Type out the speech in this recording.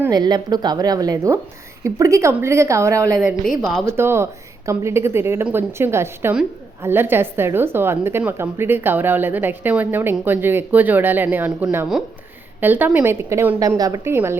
వెళ్ళినప్పుడు కవర్ అవ్వలేదు, ఇప్పటికీ కంప్లీట్గా కవర్ అవ్వలేదండి. బాబుతో కంప్లీట్గా తిరగడం కొంచెం కష్టం, అల్లరి చేస్తాడు. సో అందుకని మాకు కంప్లీట్గా కవర్ అవ్వలేదు. నెక్స్ట్ టైం వచ్చినప్పుడు ఇంకొంచెం ఎక్కువ చూడాలి అని అనుకున్నాము. వెళ్తాం, మేమైతే ఇక్కడే ఉంటాం కాబట్టి మళ్ళీ.